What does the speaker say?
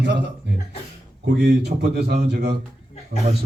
감사합니다. 네. 거기 첫 번째 사항은 제가 말씀.